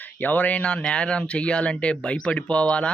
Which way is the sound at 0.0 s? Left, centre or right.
Left.